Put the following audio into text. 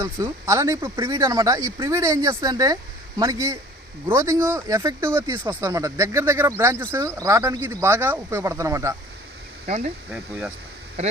తెలుసు. అలానే ఇప్పుడు ప్రివీడ్ అనమాట. ఈ ప్రివీడ్ ఏం చేస్తుందంటే మనకి గ్రోతింగ్ ఎఫెక్టివ్గా తీసుకొస్తుంది అనమాట. దగ్గర దగ్గర బ్రాంచెస్ రావడానికి ఇది బాగా ఉపయోగపడుతుంది అనమాట. ఏమండి? రేపు చేస్తా.